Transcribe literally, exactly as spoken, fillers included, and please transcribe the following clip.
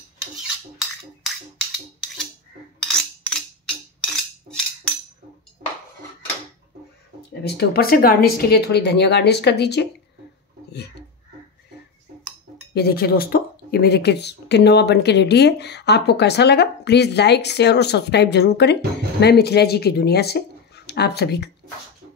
अब इसके ऊपर से गार्निश के लिए थोड़ी धनिया गार्निश कर दीजिए। ये ये देखिए दोस्तों, ये मेरे किन्नवा बन के रेडी है। आपको कैसा लगा please like, share और सब्सक्राइब जरूर करें। मैं मिथिला जी की दुनिया से आप सभी का।